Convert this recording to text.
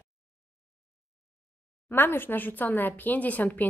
Mam już narzucone 55